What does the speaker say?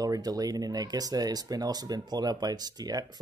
already delayed, and I guess that it's been also been pulled out by its